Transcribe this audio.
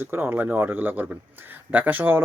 করে অনলাইনে অর্ডারগুলো করবেন। ঢাকা সহ।